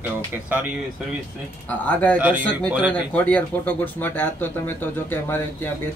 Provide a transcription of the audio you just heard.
Okay, સારી એવી service છે. હા, આગળ દર્શક સારી એવી quality. મિત્રોને Khodiyar photo goods માટે આજ તો તમે તો જો કે મારે ત્યાં બે.